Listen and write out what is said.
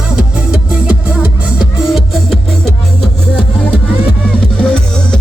(no speech)